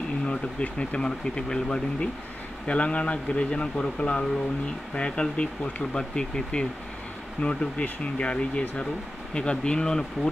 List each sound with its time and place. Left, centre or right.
0.3 s speech: left